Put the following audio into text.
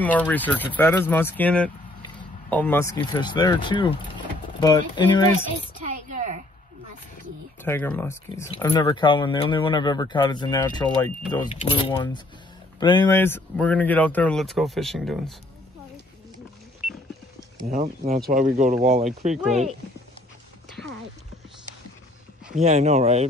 More research. If that has muskie in it, I'll muskie fish there too. But anyways, it's tiger muskie. Tiger muskies. I've never caught one. The only one I've ever caught is a natural, like those blue ones. But anyways, we're gonna get out there. Let's go fishing dunes. Yep, that's why we go to Walleye Creek, right? Tigers. Yeah, I know, right?